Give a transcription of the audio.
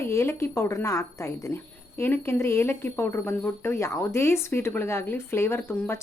ಏಲಕ್ಕಿ ಪೌಡ್ರನ್ನ ಹಾಕ್ತಾಯಿದ್ದೀನಿ. ಏನಕ್ಕೆಂದರೆ ಏಲಕ್ಕಿ ಪೌಡ್ರ್ ಬಂದ್ಬಿಟ್ಟು ಯಾವುದೇ ಸ್ವೀಟ್ಗಳಿಗಾಗಲಿ ಫ್ಲೇವರ್ ತುಂಬ.